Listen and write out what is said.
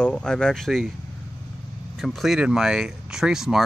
I've actually completed my TraSmart.